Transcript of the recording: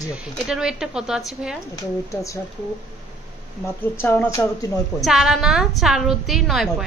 এটার ওয়েটটা কত আছে ভাইয়া? এটার ওয়েটটা আছে আপু মাত্র 4 আনা 4 রতি 9 পয়েন্ট। 4 আনা 4 রতি 9 পয়েন্ট।